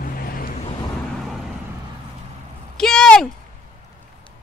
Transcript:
¿Quién?